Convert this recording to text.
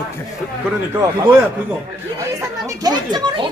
그러니까 그거야 그거. 길이 있었는데 개인적으로.